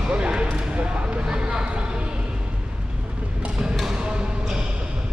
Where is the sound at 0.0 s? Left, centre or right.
Right.